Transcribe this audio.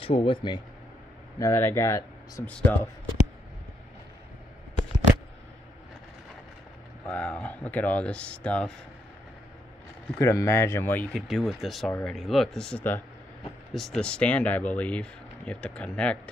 Tool with me now that I got some stuff. Wow, look at all this stuff. You could imagine what you could do with this already. Look, this is the stand, I believe. You have to connect.